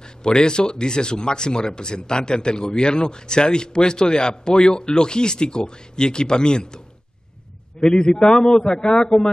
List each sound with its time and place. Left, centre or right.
0.0 s speech: centre
7.9 s speech: left